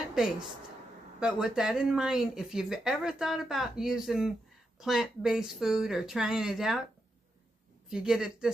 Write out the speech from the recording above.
Plant-based. But with that in mind, if you've ever thought about using plant-based food or trying it out, if you get it this